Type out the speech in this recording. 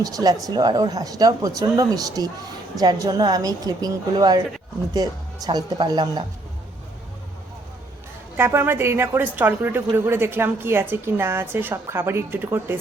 মিষ্টি লাগছিল, আর ওর হাসিটাও প্রচণ্ড মিষ্টি, যার জন্য আমি ক্লিপিংগুলো আর নিতে ছাড়তে পারলাম না। তারপর আমরা দেরি না করে স্টলগুলো একটু ঘুরে ঘুরে দেখলাম কি আছে কি না আছে, সব খাবারই একটু একটু করে টেস্ট।